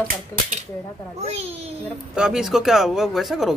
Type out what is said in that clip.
Circle को टेढ़ा करा दिया। तो अभी इसको क्या वो वैसा करोगे?